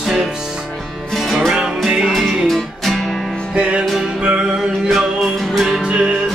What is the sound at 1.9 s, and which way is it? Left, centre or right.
Music, centre.